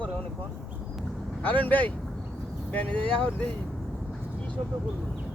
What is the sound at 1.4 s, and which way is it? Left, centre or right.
Speech, left.